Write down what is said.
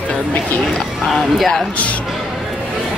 The Mickey Yeah. patch.